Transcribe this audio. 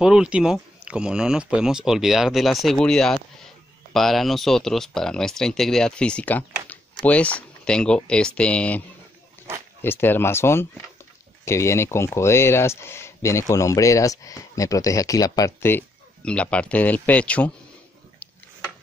Por último, como no nos podemos olvidar de la seguridad para nosotros, para nuestra integridad física, pues tengo este armazón que viene con coderas, viene con hombreras, me protege aquí la parte del pecho.